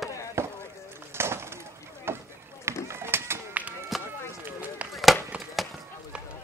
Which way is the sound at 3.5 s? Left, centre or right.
Centre.